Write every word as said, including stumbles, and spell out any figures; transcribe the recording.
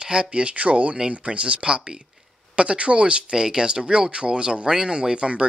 happiest troll named Princess Poppy. But the troll is fake, as the real trolls are running away from Burger.